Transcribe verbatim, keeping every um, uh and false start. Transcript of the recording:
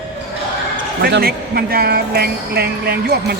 มันจะ เส้นเล็กมันจะแรงแรงแรงยวบมัน